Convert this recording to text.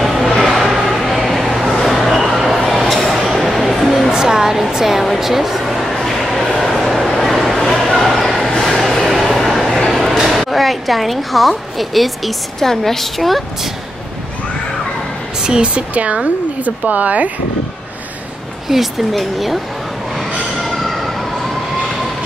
And then salad and sandwiches. Alright, dining hall. It is a sit-down restaurant. So you sit down, here's a bar. Here's the menu.